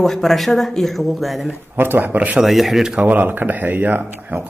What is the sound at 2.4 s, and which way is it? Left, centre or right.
Speech, centre.